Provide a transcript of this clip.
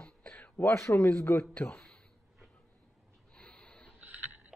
Washroom is good too.